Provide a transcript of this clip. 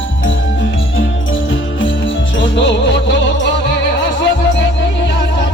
ছোট মোটো করে আসন দেখিয়া।